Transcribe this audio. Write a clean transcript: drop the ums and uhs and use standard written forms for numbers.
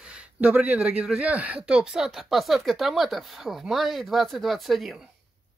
Добрый день, дорогие друзья. Топ-сад. Посадка томатов в мае 2021.